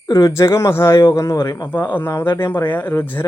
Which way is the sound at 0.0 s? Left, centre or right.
Left.